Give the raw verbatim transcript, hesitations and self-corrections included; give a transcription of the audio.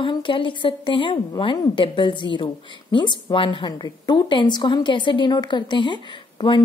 हम क्या लिख सकते हैं? One double zero means one hundred. Two tens को हम कैसे डिनोट करते हैं?